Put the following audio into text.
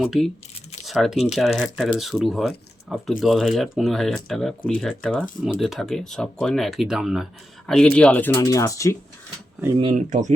মোটামুটি 3,500-4 হাজার টাকাতে শুরু হয়, আপ টু 10,000, 15,000 টাকা, 20,000 টাকার মধ্যে থাকে। সব কয়েন একই দাম নয়। আজকে যে আলোচনা নিয়ে আসছি, এই মেন টপিক।